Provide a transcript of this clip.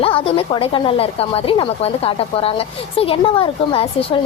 அதுவுமே கொடைக்கானலில் இருக்க மாதிரி நமக்கு வந்து காட்ட போகிறாங்க. ஸோ என்னவா இருக்கும்? As usual.